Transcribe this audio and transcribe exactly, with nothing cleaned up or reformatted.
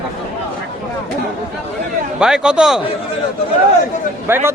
ভাই কত? ভাই কত?